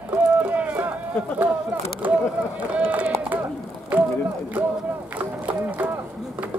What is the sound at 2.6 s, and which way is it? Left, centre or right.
Run, right.